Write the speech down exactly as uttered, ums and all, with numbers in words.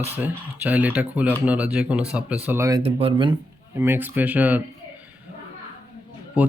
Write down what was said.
আছে, চাইলে এটা খুলে আপনারা যে কোনো সাপ্রেসর লাগাইতে পারবেন। Max pressure.